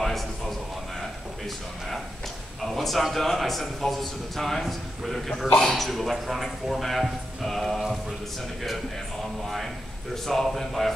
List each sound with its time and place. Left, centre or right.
0.0 s a sound: centre
2.6 s a man's voice: centre
10.1 s a man's voice: centre